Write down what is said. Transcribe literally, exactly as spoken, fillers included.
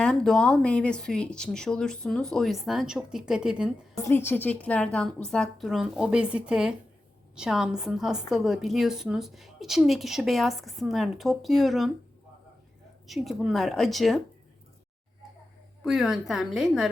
Hem doğal meyve suyu içmiş olursunuz. O yüzden çok dikkat edin. Gazlı içeceklerden uzak durun. Obezite çağımızın hastalığı biliyorsunuz. İçindeki şu beyaz kısımlarını topluyorum. Çünkü bunlar acı. Bu yöntemle nar